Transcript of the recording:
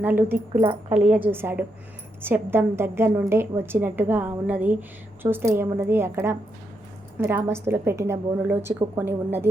నలుదిక్కులా కలియజూశాడు. శబ్దం దగ్గర్నుండే వచ్చినట్టుగా వున్నది. చూస్తే ఏమున్నది? అక్కడ గ్రామస్తులు పెట్టిన బోనులో చిక్కుకొని వున్నది.